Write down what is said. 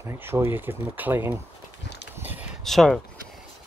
Make sure you give them a clean. So.